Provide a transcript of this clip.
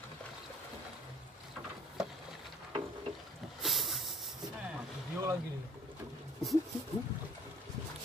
Video lagi nih.